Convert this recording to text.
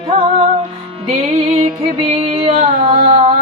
দেখবে।